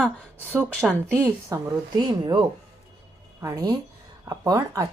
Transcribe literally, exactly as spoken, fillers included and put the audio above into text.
सुख, शांती, समृद्धी मिळो. आणि आपण.